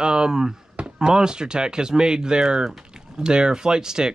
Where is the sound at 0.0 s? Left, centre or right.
Right.